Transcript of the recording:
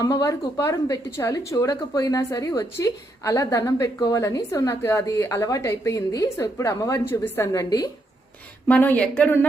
అమ్మవారికి ఉపారం పెట్టి చాలు, చూడకపోయినా సరే వచ్చి అలా దండం పెట్టుకోవాలని. సో నాకు అది అలవాటు అయిపోయింది. సో ఇప్పుడు అమ్మవారిని చూపిస్తాను రండి. మనం ఎక్కడున్నా.